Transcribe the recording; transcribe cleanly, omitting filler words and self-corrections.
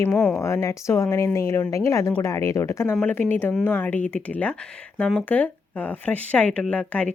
നട്ട്സോ അങ്ങനെ എന്തെങ്കിലും ഉണ്ടെങ്കിൽ അതും കൂടെ ആഡ് ചെയ്ത് കൊടുക്കുക. നമ്മൾ പിന്നെ ഇതൊന്നും ആഡ് ചെയ്തിട്ടില്ല. നമുക്ക് ഫ്രഷ് ആയിട്ടുള്ള.